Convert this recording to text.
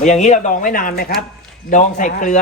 อย่างนี้เราดองไว้นานไหมครับ ดองใส่เกลือ